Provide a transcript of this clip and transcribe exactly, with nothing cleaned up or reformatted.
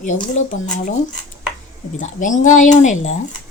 எவ்வளோ பண்ணாலும் இப்படி தான். வெங்காயம்னு இல்லை.